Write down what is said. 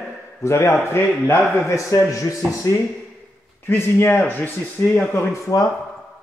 Vous avez entrée lave-vaisselle juste ici, cuisinière juste ici, encore une fois.